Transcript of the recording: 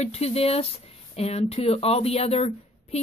To this and to all the other